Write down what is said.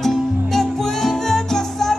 Después de pasar.